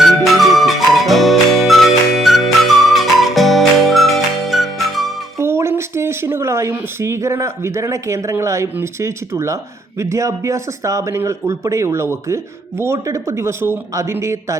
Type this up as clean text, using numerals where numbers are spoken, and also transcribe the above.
വീഡിയോയിലേക്ക് കടക്കാം. പോളിംഗ് സ്റ്റേഷനുകളായും സ്വീകരണ വിതരണ കേന്ദ്രങ്ങളായും നിശ്ചയിച്ചിട്ടുള്ള വിദ്യാഭ്യാസ സ്ഥാപനങ്ങൾ ഉൾപ്പെടെയുള്ളവക്ക് വോട്ടെടുപ്പ് ദിവസവും അതിന്റെ